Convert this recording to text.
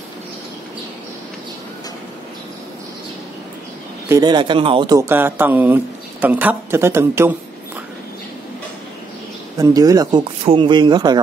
Thì đây là căn hộ thuộc tầng thấp cho tới tầng trung. Bên dưới là khu khuôn viên rất là rộng.